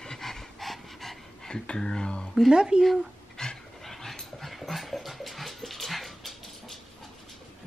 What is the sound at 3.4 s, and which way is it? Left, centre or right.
Pant, centre.